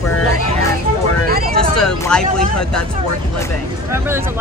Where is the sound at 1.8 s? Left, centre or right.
Centre.